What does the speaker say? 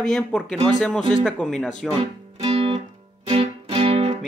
Bien porque no hacemos esta combinación.